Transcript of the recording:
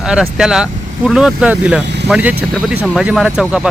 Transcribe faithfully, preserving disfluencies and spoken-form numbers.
रस्त्याला पूर्णत्व दिलं, म्हणजे छत्रपती संभाजी महाराज चौकापासून.